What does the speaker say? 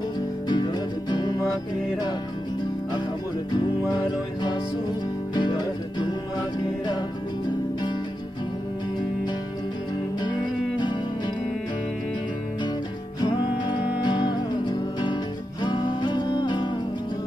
হৃদয়তে তোমাকে ৰাখো, আশাবোৰ তোমালৈ সাঁচো, হৃদয়তে তোমাকে ৰাখো।